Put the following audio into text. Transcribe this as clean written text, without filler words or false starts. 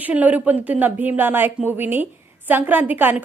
లో రూపొందుతున్న భీమ్లా నాయక్ మూవీని సంక్రాంతి కానుక.